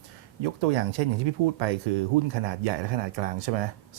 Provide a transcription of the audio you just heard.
ยกตัวอย่างเช่นอย่างที่พี่พูดไปคือหุ้นขนาดใหญ่และขนาดกลางใช่ไหม